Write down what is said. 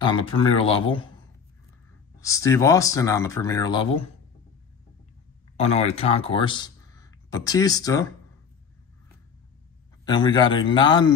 On the premier level. Steve Austin on the premier level. Oh no, a concourse. Batista. And we got a non.